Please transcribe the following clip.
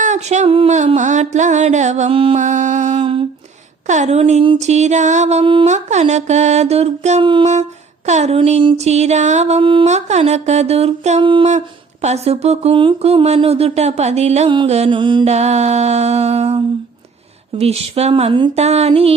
మీనాక్షమ్మ మాట్లాడవమ్మా. కరుణించి రావమ్మ కనక దుర్గమ్మ, కరుణించి రావమ్మ కనక దుర్గమ్మ, పసుపు కుంకుమ నుదుట పదిలంగనుండా. విశ్వమంతా నీ.